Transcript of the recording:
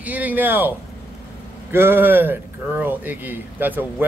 Eating now. Good girl, Iggy. That's a